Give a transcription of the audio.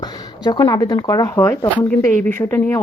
যখন আবেদন করা হয় তখন কিন্তু এই বিষয়টা নিয়ে।